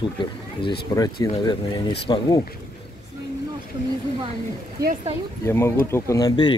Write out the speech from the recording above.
Супер. Здесь пройти, наверное, я не смогу. Своими ножками и зубами. Я могу только на берег.